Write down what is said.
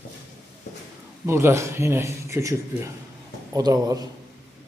Burada yine küçük bir oda var.